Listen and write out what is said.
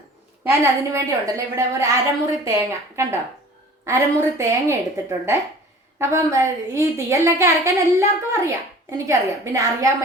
ഞാൻ അതിനു വേണ്ടി ഉണ്ടല്ലോ ഇവിടെ ഒരു അരമുറി തേങ്ങ കണ്ടോ, അരമുറി തേങ്ങ എടുത്തിട്ടുണ്ട്. അപ്പം ഈ തീയലൊക്കെ അരക്കാൻ എല്ലാവർക്കും അറിയാം, എനിക്കറിയാം. പിന്നെ അറിയാൻ.